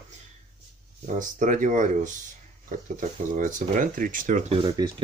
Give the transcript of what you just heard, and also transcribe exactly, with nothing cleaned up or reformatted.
Stradivarius, как-то так называется бренд, тридцать четвёртый европейский.